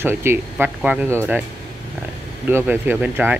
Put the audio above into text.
Sợi chỉ vắt qua cái gờ đấy. Đấy, đưa về phía bên trái.